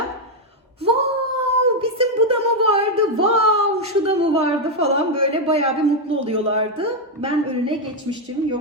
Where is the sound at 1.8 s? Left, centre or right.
Centre.